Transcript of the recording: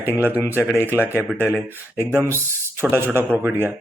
स्टार्टिंगला तुमच्याकडे 1 लाख कॅपिटल आहे, एकदम छोटा छोटा प्रॉफिट घ्या.